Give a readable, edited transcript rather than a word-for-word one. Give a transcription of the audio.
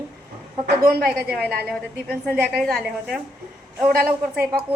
फक्त दोन बायका जेवायला आल्या होत्या, ती पण संध्याकाळीच आल्या होत्या. एवढा लवकर स्वयंपाक.